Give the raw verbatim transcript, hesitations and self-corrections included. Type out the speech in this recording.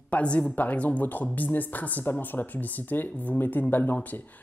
Basez par exemple votre business principalement sur la publicité, vous mettez une balle dans le pied.